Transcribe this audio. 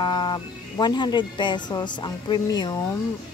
100 pesos ang premium.